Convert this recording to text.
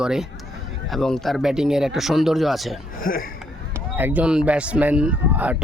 করে এবং তার ব্যাটিংয়ের একটা সৌন্দর্য আছে। একজন ব্যাটসম্যান।